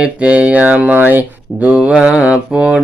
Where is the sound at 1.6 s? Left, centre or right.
Right.